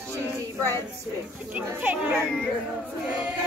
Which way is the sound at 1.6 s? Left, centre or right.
Right.